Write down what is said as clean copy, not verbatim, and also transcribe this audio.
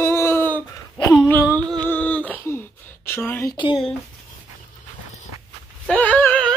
Try again.